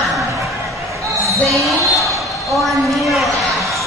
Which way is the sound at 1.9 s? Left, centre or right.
Right.